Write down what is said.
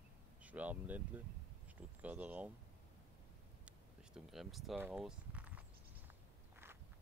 Schwabenländle, Stuttgarter Raum, Richtung Remstal raus.